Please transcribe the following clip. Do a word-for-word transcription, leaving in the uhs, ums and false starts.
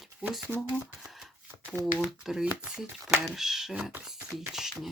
восьмого по тридцять перше січня.